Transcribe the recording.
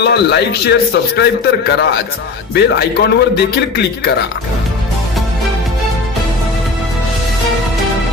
Like, share, subscribe तर कराच, bell आयकॉनवर देखील क्लिक करा.